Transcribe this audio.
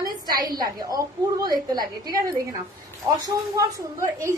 Style লাগে, অপূর্ব দেখতে লাগে, ঠিক আছে? দেখে নাও, অসম্ভব সুন্দর। এই।